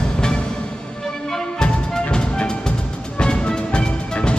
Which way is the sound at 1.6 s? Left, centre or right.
Left.